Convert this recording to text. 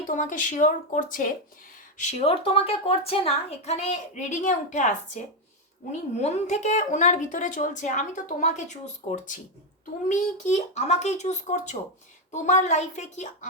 তোমাকে শিওর করছে, শিওর তোমাকে করছে না, এখানে রিডিংয়ে উঠে আসছে উনি মন থেকে ওনার ভিতরে চলছে, আমি তো তোমাকে চুজ করছি, তুমি কি আমাকেই চুজ করছো? তোমার লাইফে কি?